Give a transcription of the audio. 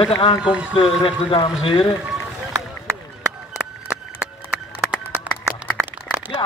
Met de aankomst, rechten dames en heren. Ja,